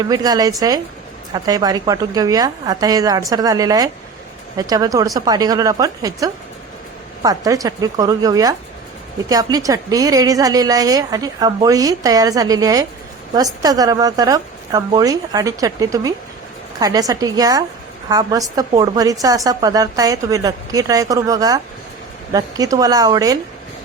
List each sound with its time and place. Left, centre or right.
0.0 s a woman's voice: centre